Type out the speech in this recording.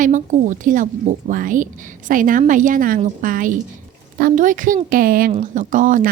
มะกรูดที่เราบุบไว้ ใส่น้ำใบย่านางลงไป ตามด้วยเครื่องแกงแล้วก็